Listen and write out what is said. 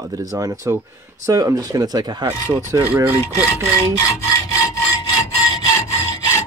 Of the design at all. So I'm just going to take a hacksaw to it really quickly.